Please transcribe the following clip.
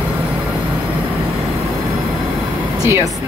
Тесно.